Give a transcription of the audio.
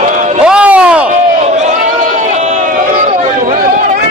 Oh!